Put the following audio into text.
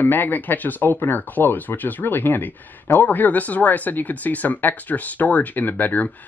The magnet catches open or closed, which is really handy. Now over here, this is where I said you could see some extra storage in the bedroom.